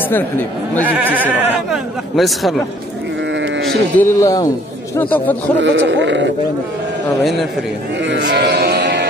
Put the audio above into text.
سنان الحليب. الله يجيب التيسير، الله يسخر لك. الشريف ديالي الله يعاونك. شنو عطاوك في هاد الخروفات أخويا؟ 40000 ريال.